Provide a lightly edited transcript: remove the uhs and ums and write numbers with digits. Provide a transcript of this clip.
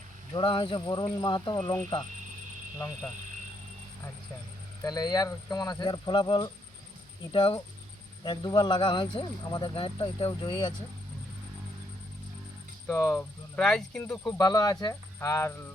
জোড়া হয়েছে বরুণ মাহাতো, লঙ্কা। লঙ্কা। আচ্ছা, তাহলে ইয়ার কেমন আছে? এর ফলাফল এটাও এক দুবার লাগা হয়েছে আমাদের গাঁয়েরটা, এটাও জয়ী আছে। তো প্রাইস কিন্তু খুব ভালো আছে আর।